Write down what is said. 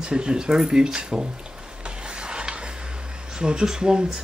And it's very beautiful. So I just want